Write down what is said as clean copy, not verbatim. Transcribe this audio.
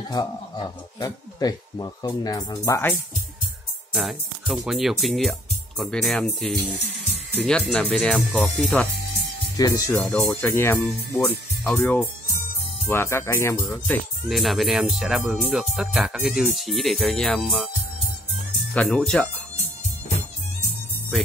Thợ ở các tỉnh mà không làm hàng bãi. Đấy, không có nhiều kinh nghiệm. Còn bên em thì thứ nhất là bên em có kỹ thuật chuyên sửa đồ cho anh em buôn audio và các anh em ở các tỉnh, nên là bên em sẽ đáp ứng được tất cả các cái tiêu chí để cho anh em cần hỗ trợ. Về.